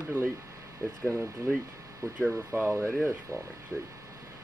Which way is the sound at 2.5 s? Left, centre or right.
Right.